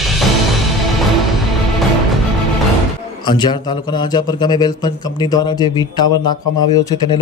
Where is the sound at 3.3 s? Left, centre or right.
Centre.